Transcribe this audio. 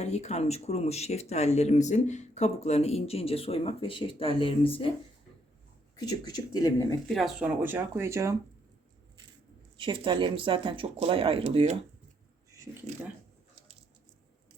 Yıkanmış, kurumuş şeftalilerimizin kabuklarını ince ince soymak ve şeftalilerimizi küçük küçük dilimlemek. Biraz sonra ocağa koyacağım. Şeftalilerimiz zaten çok kolay ayrılıyor. Şu şekilde.